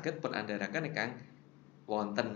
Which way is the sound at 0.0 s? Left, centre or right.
Centre.